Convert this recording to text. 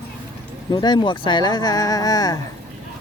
หนูได้หมวกใส่แล้วค่ะ